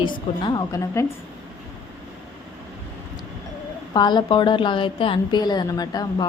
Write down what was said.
తీసుకున్నా. ఓకేనా ఫ్రెండ్స్, పాల పౌడర్ లాగా అయితే అనిపించలేదు అనమాట.